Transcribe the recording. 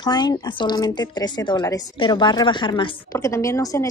Klein a solamente 13 dólares, pero va a rebajar más porque también no se han